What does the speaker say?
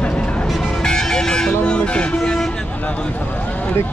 আসসালামু আলাইকুম। এটা।